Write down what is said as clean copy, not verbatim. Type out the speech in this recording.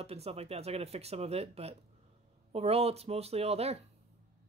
And stuff like that. So I got to fix some of it, but overall it's mostly all there.